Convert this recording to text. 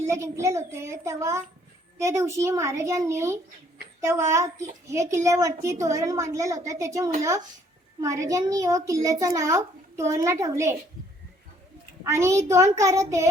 किल्ले जिंकलेले होते, तेव्हा ते दिवशी महाराजांनी तेव्हा हे किल्ल्यावरती तोरण बांधलेलं होतं. त्याच्यामुळं महाराजांनी या किल्ल्याचं नाव तोरणा ठेवले. आणि दोन ते.